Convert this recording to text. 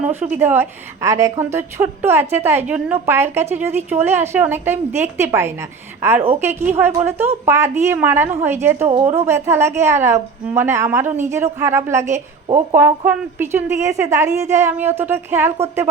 অসুবিধা হয়। আর এখন তো ছোট্ট আছে, তাই জন্য পায়ের কাছে যদি চলে আসে অনেক টাইম দেখতে পাই না। আর ওকে কি হয় বলো তো, পা দিয়ে মারানো হয়ে যায়, তো ওরও ব্যথা লাগে আর মানে আমারও নিজেরও খারাপ লাগে। ও কখন পিছন দিকে এসে দাঁড়িয়ে যায় আমি অতটা খেয়াল করতে।